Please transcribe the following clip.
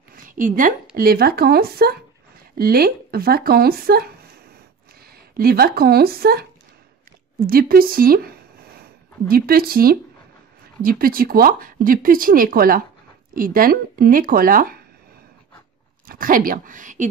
إذا les vacances du petit quoi؟ Du petit Nicolas. إذا Nicolas. Très bien.